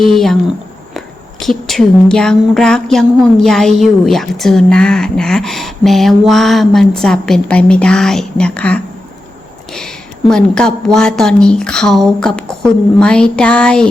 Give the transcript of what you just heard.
ยัง คิดถึงยังรักยังห่วงใยอยู่อยากเจอหน้านะ แม้ว่ามันจะเป็นไปไม่ได้นะคะ เหมือนกับว่าตอนนี้เขากับคุณไม่ได้